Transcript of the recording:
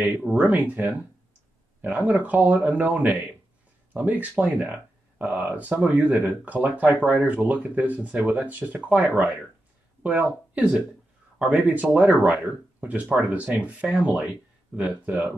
A Remington, and I'm going to call it a no-name. Let me explain that. Some of you that collect typewriters will look at this and say, well, that's just a Quietwriter. Well, is it? Or maybe it's a letter writer, which is part of the same family that